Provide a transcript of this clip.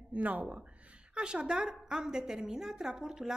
9. Așadar, am determinat raportul.